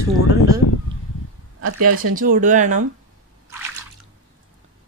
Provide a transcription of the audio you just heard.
ചൂടുണ്ട്, അത്യാവശ്യം ചൂട് വേണം.